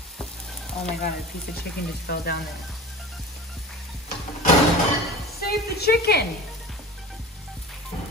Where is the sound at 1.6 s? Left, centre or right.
Left.